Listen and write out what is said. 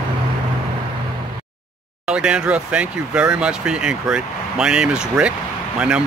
Alexandra, thank you very much for your inquiry. My name is Rick. My number